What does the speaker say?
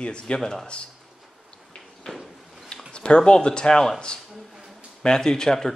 He has given us. It's a parable of the talents. Matthew chapter